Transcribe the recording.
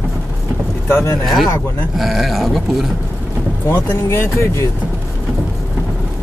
E tá vendo? É água, né? É, água pura. Conta ninguém acredita.